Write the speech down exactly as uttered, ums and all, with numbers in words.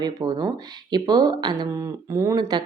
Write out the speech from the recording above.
போதும். இப்போது அந்த மூணு தக்.